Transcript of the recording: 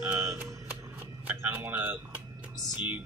I kind of want to see.